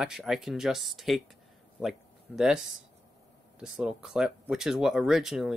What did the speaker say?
I can just take like this little clip, which is what originally